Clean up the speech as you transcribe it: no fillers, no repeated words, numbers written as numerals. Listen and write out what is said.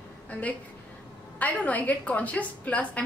I'm like, I don't know, I get conscious, plus I'm